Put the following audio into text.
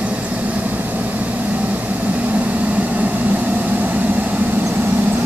(no speech)